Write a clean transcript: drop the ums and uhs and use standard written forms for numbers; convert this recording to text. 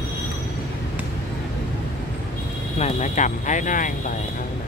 Này mẹ cầm thấy nó an toàn hơn nè.